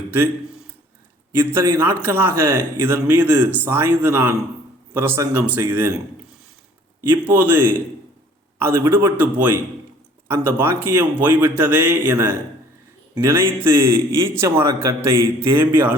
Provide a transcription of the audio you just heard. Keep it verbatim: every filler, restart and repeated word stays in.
இத்தனை நாட்களாக இதன் மீது சாய்ந்து நான் பிரசங்கம் செய்தேன். இப்போது அது விடுபட்டு போய் அந்த பாக்கியம் போய்விட்டதே என நினைத்து ஈச்ச மரக்கட்டை தேம்பி.